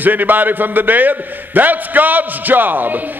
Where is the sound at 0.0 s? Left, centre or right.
Right.